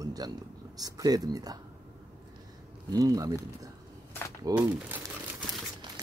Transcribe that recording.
문장 스프레드입니다. 마음에 듭니다. 오우.